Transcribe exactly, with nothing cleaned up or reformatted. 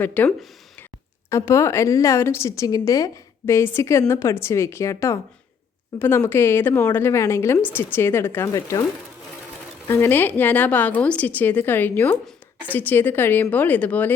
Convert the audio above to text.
പറ്റും. അപ്പോൾ എല്ലാവരും സ്റ്റിച്ചിങ്ങിന്റെ ബേസിക് ഒന്ന് പഠിച്ച് വെക്കുക കേട്ടോ. അപ്പോൾ നമുക്ക് ഏത് മോഡൽ വേണമെങ്കിലും സ്റ്റിച്ച് ചെയ്തെടുക്കാൻ പറ്റും. അങ്ങനെ ഞാൻ ആ ഭാഗവും സ്റ്റിച്ച് ചെയ്ത് കഴിഞ്ഞു. സ്റ്റിച്ച് ചെയ്ത് കഴിയുമ്പോൾ ഇതുപോലെ.